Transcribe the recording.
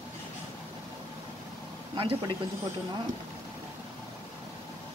மஞ்சள் பொடி கொஞ்சம் போட்டுக்கணும்.